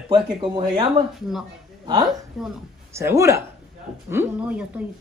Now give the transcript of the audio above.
Después que cómo se llama? No. ¿Ah? Yo no. ¿Segura? Yo no, yo estoy.